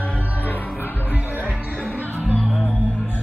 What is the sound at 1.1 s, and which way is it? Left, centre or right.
Music, right.